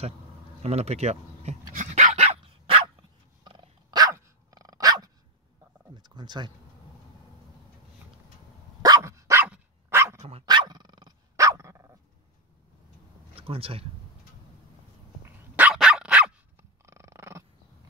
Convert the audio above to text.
I'm gonna pick you up. Okay? Let's go inside. Come on. Let's go inside.